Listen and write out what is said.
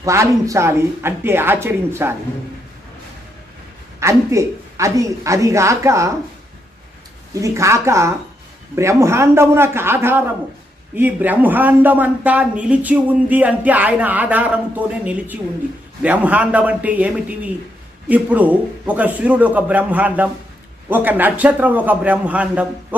పాలించాలి అంటే ఆచరించాలి అంతే. అది కాక, ఇది కాక బ్రహ్మాండమునకు ఆధారము. ఈ బ్రహ్మాండమంతా నిలిచి ఉంది అంటే ఆయన ఆధారంతోనే నిలిచి ఉంది. బ్రహ్మాండం అంటే ఏమిటివి? ఇప్పుడు ఒక సూర్యుడు ఒక బ్రహ్మాండం, ఒక నక్షత్రం ఒక బ్రహ్మాండం.